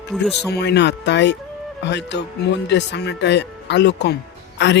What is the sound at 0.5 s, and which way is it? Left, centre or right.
Speech, left.